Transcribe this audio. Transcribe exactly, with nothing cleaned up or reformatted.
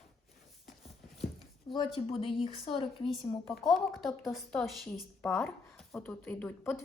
В лоті буде їх сорок вісім упаковок, тобто сто шість пар. Отут йдуть по